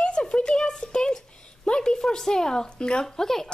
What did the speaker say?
Games and Freetastic Games might be for sale. Yep. Okay.